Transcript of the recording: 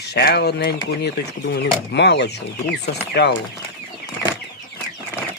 Ще одненьку ниточку, думаю, ну мало чого, вдруг застряло.